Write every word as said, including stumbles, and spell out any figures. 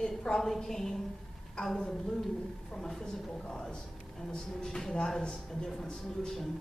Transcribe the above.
It probably came out of the blue from a physical cause, and the solution to that is a different solution.